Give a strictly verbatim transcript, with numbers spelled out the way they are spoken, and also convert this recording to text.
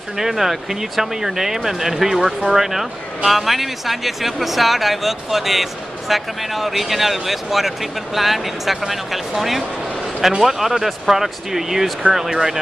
Afternoon. Uh, can you tell me your name and, and who you work for right now? Uh, my name is Sanjay Sivaprasad. I work for the Sacramento Regional Wastewater Treatment Plant in Sacramento, California. And what Autodesk products do you use currently right now?